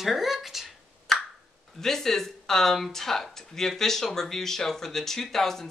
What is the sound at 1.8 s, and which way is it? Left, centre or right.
Speech, centre.